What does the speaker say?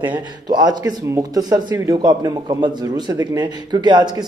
हैं। तो आज की इस मुख्तसर सी वीडियो को आपने मुकम्मल ज़रूर से देखना है, क्योंकि आज की।